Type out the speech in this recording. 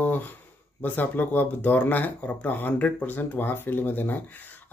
बस आप लोग को अब दौड़ना है और अपना 100% वहाँ फील्ड में देना है।